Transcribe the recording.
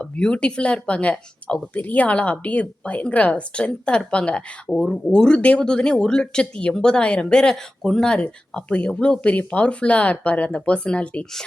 பியூட்டிஃபுல்லாக இருப்பாங்க. அவங்க பெரிய ஆளாக அப்படியே பயங்கர ஸ்ட்ரென்த்தாக இருப்பாங்க. ஒரு ஒரு தேவதூதனே 1,80,000 பேரை கொன்னார். அப்போ எவ்வளோ பெரிய பவர்ஃபுல்லாக இருப்பார் அந்த பர்சனாலிட்டி.